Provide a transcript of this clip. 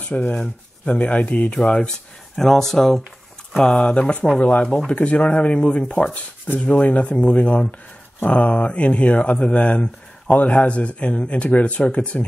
Than the IDE drives. And also, they're much more reliable because you don't have any moving parts. There's really nothing moving on in here other than all it has is in integrated circuits in